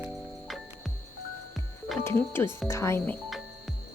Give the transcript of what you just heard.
มาถึงจุดไคลแม็กซ์